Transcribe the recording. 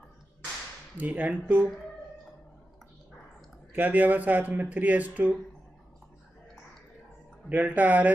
ये N2 क्या दिया हुआ साथ में 3H2 delta RH।